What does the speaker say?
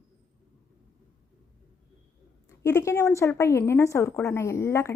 ಇದಕ್ಕೇ ಒಂದು ಸ್ವಲ್ಪ ಎಣ್ಣೆನ ಸವರ್ಕೊಳ್ಳೋಣ ಎಲ್ಲ ಕಡೆ.